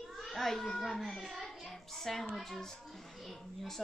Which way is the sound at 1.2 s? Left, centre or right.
Centre.